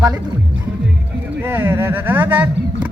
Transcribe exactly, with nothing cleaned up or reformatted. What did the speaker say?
বালি তুই। এ রে রে রে রে।